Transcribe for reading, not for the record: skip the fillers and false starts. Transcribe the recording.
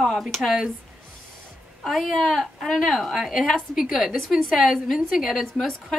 Because I don't know. It has to be good. This one says, Minsung edits most